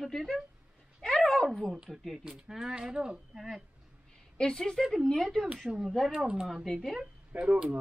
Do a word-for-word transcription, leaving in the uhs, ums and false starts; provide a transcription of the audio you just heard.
Dedim. Erol vurdu dedi. Ha Erol. Evet. E siz dedim niye dövüşüyorsunuz Erol'la dedim. Erol'la.